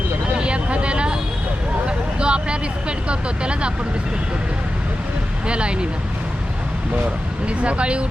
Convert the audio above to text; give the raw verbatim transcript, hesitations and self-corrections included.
आणि एखाद्याला जो आपल्या रिस्पेक्ट करतो त्यालाच आपण रिस्पेक्ट करतो या लाईनीला. बरं. आणि सकाळी.